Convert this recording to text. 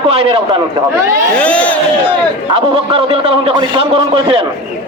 আইনের আওতায় আনতে হবে। আবু বকর রাদিয়াল্লাহু তাআলা যখন ইসলাম গ্রহণ করেছিলেন,